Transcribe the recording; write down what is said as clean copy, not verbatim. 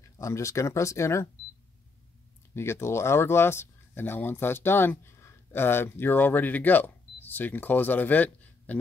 I'm just going to press enter. You get the little hourglass, and now once that's done, you're all ready to go. So you can close out of it. And